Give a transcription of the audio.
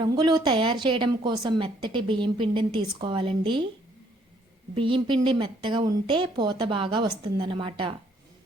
రంగులు తయారు చేయడం కోసం మెత్తటి బియ్యం పిండిని తీసుకోవాలండి. బియ్యం పిండి మెత్తగా ఉంటే పూత బాగా వస్తుందన్నమాట.